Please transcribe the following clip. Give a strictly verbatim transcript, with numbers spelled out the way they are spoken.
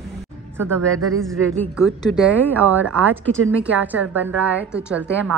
So the weather is really good today. और आज kitchen में क्या चल बन रहा है तो चलते हैं।